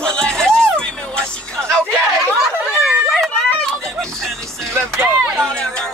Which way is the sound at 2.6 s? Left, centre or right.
Centre.